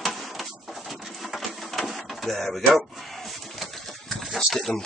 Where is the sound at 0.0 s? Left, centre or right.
Centre.